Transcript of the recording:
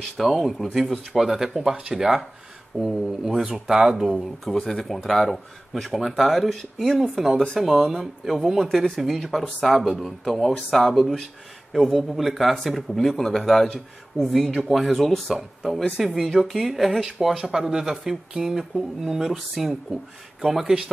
Questão, inclusive vocês podem até compartilhar o resultado que vocês encontraram nos comentários. E no final da semana eu vou manter esse vídeo para o sábado. Então, aos sábados eu vou publicar, sempre publico na verdade, o vídeo com a resolução. Então esse vídeo aqui é resposta para o desafio químico número 5, que é uma questão